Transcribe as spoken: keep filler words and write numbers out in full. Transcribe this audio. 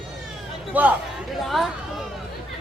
வா.